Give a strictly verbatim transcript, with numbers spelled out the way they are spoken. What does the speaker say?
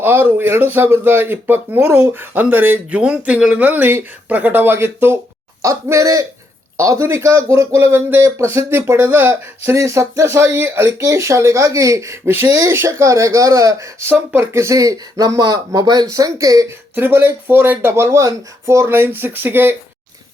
ಆರು ಎರಡು ಸಾವಿರದ ಇಪ್ಪತ್ತ್ಮೂರು ಅಂದರೆ ಜೂನ್ ತಿಂಗಳಿನಲ್ಲಿ ಪ್ರಕಟವಾಗಿತ್ತು. ಆತ್ಮೀಯರೇ, ಆಧುನಿಕ ಗುರುಕುಲವೆಂದೇ ಪ್ರಸಿದ್ಧಿ ಪಡೆದ ಶ್ರೀ ಸತ್ಯಸಾಯಿ ಅಳಿಕೆ ಶಾಲೆಗಾಗಿ ವಿಶೇಷ ಕಾರ್ಯಾಗಾರ ಸಂಪರ್ಕಿಸಿ. ನಮ್ಮ ಮೊಬೈಲ್ ಸಂಖ್ಯೆ triple eight four eight double one four nine ಸಿಕ್ಸ್ಗೆ.